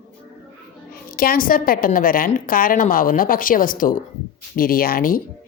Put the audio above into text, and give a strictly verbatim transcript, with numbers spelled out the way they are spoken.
Cancer പെട്ടെന്ന് വരാൻ കാരണമാവുന്ന ഭക്ഷ്യവസ്തു? ബിരിയാണി.